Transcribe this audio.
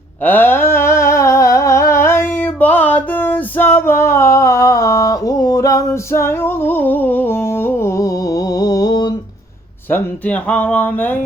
Ey badı sabah uğrarsa yolun semti harameyn.